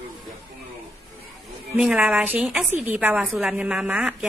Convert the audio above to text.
မင်္ဂလာပါရှင်။ SCT Power Solar မြန်မာမှာ။